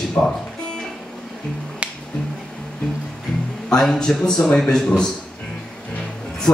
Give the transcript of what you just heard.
Principal. Ai început să mă iubești brusc.